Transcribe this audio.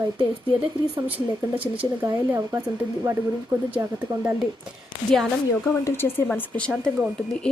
అయితే జీర్ణక్రియ సమస్యలు లేకుండా చిన్న చిన్న గాయాలే అవకాశం ఉంటుంది. వాటి గురించి కొంచెం జాగ్రత్తగా ఉండాలి. ధ్యానం, యోగా వంటివి చేస్తే మనసు ప్రశాంతంగా ఉంటుంది.